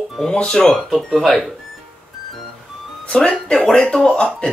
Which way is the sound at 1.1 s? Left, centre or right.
Centre.